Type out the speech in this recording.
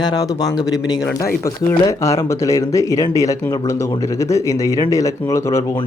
யாராவது வாங்க விரும்பினீங்கன்னா இப்போ கீழே ஆரம்பத்தில் இருந்து 2 இலக்கங்கள் விழுந்து கொண்டிருக்குது. இந்த 2 இலக்கங்களும் தொடர்பு கொண்டு.